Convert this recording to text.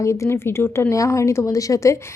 আগের দিনের ভিডিওটা নেওয়া হয়নি তোমাদের সাথে।